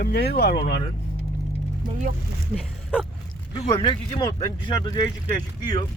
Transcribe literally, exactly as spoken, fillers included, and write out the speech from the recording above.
Neyi var onların? Ne yok ki? Bir gömlek, iki mont. Ben dışarıda değişik değişik giyiyorum.